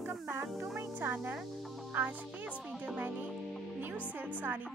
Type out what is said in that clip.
Welcome back to my channel. आज के इस वीडियो मैंने न्यू सिल्क साड़ी।